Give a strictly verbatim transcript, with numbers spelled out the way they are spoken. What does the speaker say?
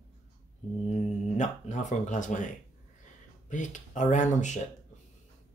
No, not from Class one A. Pick a random ship.